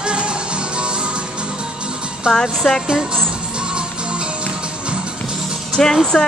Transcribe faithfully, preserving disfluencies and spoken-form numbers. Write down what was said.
Five seconds. Ten seconds.